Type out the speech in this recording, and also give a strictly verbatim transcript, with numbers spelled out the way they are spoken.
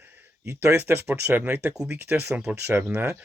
I to jest też potrzebne, i te kubiki też są potrzebne.